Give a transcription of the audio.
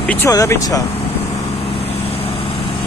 पीछे हो जा, पीछे।